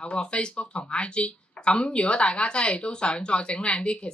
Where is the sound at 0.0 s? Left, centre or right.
Left.